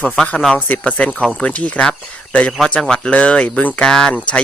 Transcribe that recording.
ฝนฟ้าคะนอง 10%ของพื้นที่ครับ โดยเฉพาะจังหวัดเลย บึงกาฬชัย